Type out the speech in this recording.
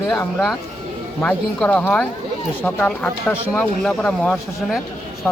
আমরা মাইকিং করা হয় যে সকাল 8টার সময় উল্লাপাড়া মহাশ্মশানে।